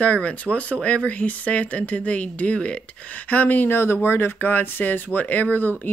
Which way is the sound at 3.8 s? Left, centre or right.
Left.